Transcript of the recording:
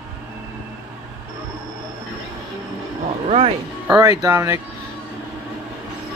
All right. All right, Dominic.